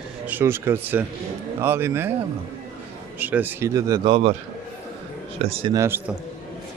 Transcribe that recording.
Šuškavce, ali nema. 6000 je dobar. 6 i nešto.